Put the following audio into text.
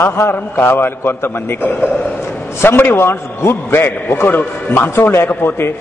ఆహారం కావాలి కొంతమందికి. Somebody wants good bed. ఒకడు మంచం లేకపోతే.